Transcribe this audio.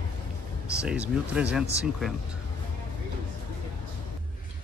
6.350.